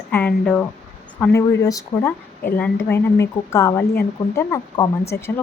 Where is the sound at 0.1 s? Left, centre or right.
Centre.